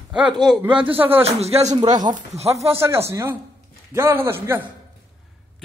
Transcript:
Evet, o mühendis arkadaşımız gelsin buraya, hafif, hafif hasar yazsın ya. Gel arkadaşım gel.